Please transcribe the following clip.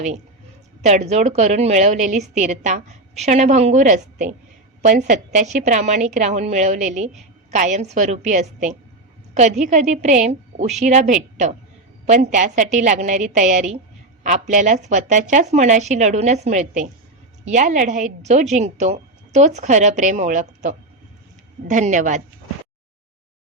तडजोड करून मिळवलेली स्थिरता क्षणभंगूर असते, पण सत्याशी प्रामाणिक राहून मिळवलेली कायमस्वरूपी असते. कधी कधी प्रेम उशिरा भेटतं, पण त्यासाठी लागणारी तयारी आपल्याला स्वतःच्याच मनाशी लढूनच मिळते. या लढाईत जो जिंकतो तोच खरं प्रेम ओळखतो. धन्यवाद.